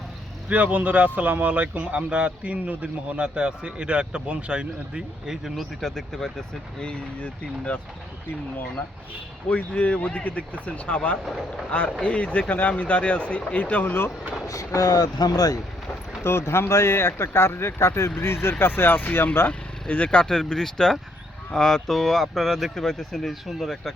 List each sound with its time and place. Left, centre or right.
0.4 s speech: right
5.2 s speech: centre
5.8 s speech: centre
6.8 s speech: left
9.5 s speech: left
11.3 s speech: centre
11.7 s speech: left
14.4 s speech: left
16.2 s speech: left
18.2 s speech: left
19.5 s speech: left
20.2 s speech: centre